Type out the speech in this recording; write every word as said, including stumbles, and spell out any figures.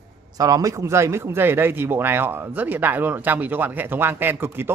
Sau đó mic không dây, mic không dây ở đây thì bộ này họ rất hiện đại luôn, họ trang bị cho các bạn cái hệ thống anten cực kỳ tốt.